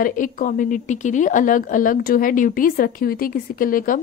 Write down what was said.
एक कम्युनिटी के लिए अलग अलग जो है ड्यूटीज रखी हुई थी, किसी के लिए कम।